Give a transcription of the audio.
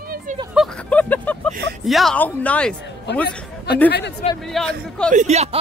Sieht auch cool aus. Ja, auch nice. Man muss, hat keine 2 Milliarden gekostet. Ja.